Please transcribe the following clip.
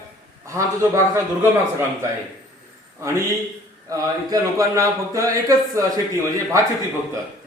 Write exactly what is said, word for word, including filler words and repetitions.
हा आमचा जो भाग असा दुर्गम भाग सगळा आमचा आहे आणि अ, इथल्या लोकांना फक्त एकच शेती म्हणजे भात शेती फक्त.